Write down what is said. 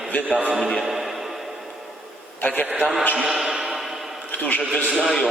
Wybaw mnie. Tak jak tamci, którzy wyznają.